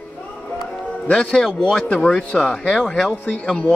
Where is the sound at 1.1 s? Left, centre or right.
Centre.